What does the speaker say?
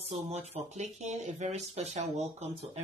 So much for clicking. A very special welcome to.